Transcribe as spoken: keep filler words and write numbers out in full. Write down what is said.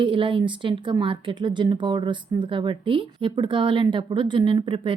ఇలా ఇన్స్టెంట్గా మార్కెట్లో జున్ను పౌడర్ వస్తుంది కాబట్టి ఎప్పుడు కావాలంటే అప్పుడు జున్నుని ప్రిపేర్.